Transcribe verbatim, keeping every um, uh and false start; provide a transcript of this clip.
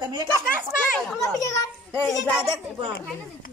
हे देख।